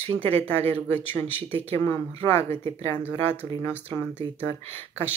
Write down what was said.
Sfintele tale rugăciuni și te chemăm, roagă-te prea înduratului nostru Mântuitor, ca și